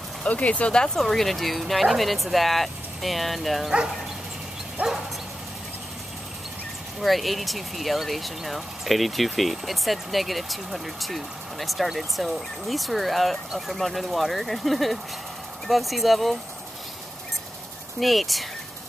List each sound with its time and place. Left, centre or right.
0.2 s speech: left
0.9 s speech: centre
4.8 s dog: right
7.0 s speech: centre
18.0 s speech: centre